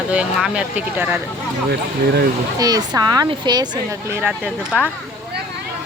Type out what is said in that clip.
அது எங்கள் மாமியார் தூக்கிட்டு வராரு. ஏய், சாமி ஃபேஸ் எங்கே கிளியராக தெரியுதுப்பா.